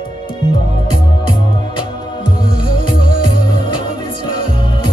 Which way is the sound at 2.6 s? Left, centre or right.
Left.